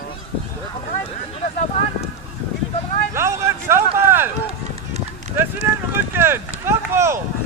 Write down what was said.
Komm rein, Jonas, lauf an! Eli, komm rein! Lauren, schau mal! Das ist in den Rücken! Komm!